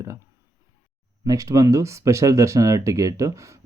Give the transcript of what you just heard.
Next ಬಂದು special ದರ್ಶನ ticket.